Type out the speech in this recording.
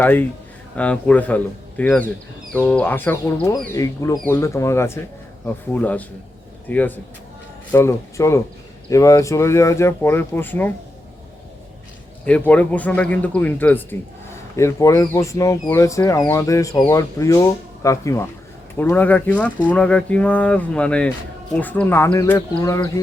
তাই করে ফেলো, ঠিক আছে? তো আশা করব এইগুলো করলে তোমার গাছে ফুল আসবে, ঠিক আছে? চলো চলো এবার চলে যাওয়া যাক পরের প্রশ্ন। এর পরের প্রশ্নটা কিন্তু খুব ইন্টারেস্টিং। এর পরের প্রশ্ন করেছে আমাদের সবার প্রিয় কাকিমা, করুণা কাকিমা। করুণা কাকিমার মানে প্রশ্ন না নিলে করুণা কাকিমা।